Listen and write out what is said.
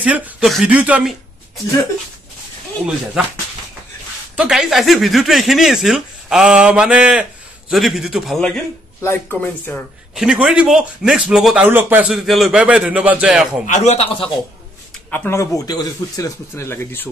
আছিল। তো ভিডিঅ'টো আমি ওলাই যা। তো গাইজ, আজিৰ ভিডিঅ'টো এইখিনি আছিল। মানে যদি ভিডিঅ'টো ভাল লাগিল, like, comment, share খিনি কৰি দিব। নেক্সট ব্লগত আৰু লগ পাই আছো, তেতিয়ালৈ বাই বাই, ধন্যবাদ, জয় অসম। আৰু এটা কথা কওঁ, আপোনালোকে বহুতে কৈছে food challenge, food challenge লাগে, দিছো।